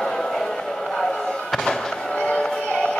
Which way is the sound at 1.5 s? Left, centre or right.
Centre.